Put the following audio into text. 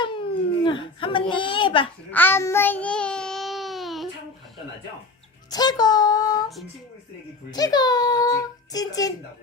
할머니 해봐. 어머니. 참 간단하죠? 최고. 음식물 쓰레기 분리. 최고. 찐찐.